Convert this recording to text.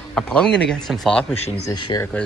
I'm probably gonna get some fog machines this year because